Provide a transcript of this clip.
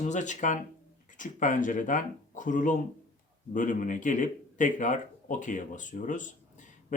Karşımıza çıkan küçük pencereden kurulum bölümüne gelip tekrar OK'ye basıyoruz. Ve